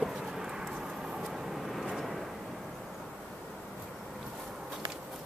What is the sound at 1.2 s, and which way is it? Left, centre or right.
Vehicle, centre.